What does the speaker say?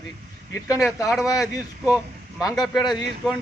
ఇట్లనే తాడవాయ తీసుకో, మంగపేట తీసుకోండి.